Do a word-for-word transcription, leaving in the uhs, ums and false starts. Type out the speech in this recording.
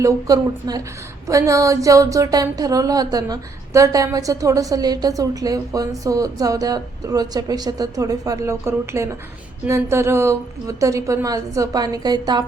लवकर उठणार, पण जो जो टाईम ठरवला होता ना, त्या टायमाच्या थोडंसं लेटच उठले. पण सो जाऊ द्या, रोजच्यापेक्षा तर थोडेफार लवकर उठले ना. नंतर तरी पण माझं पाणी काही ताप.